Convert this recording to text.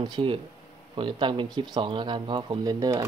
ชื่อ ผมจะตั้งเป็นคลิป 2 แล้วกัน เพราะผม render อัน